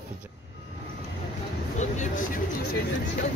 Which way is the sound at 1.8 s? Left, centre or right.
Left.